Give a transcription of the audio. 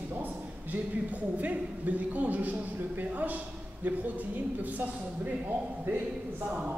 J'ai pu prouver que quand je change le pH, les protéines peuvent s'assembler en des amas.